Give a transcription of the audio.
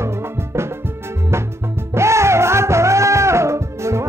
Wangũrũ.